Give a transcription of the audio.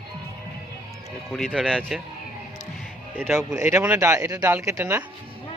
কুড়ি ধরে আছে। এটাও, এটা মানে এটা ডাল কেটে না?